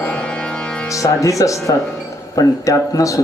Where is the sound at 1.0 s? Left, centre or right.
Left.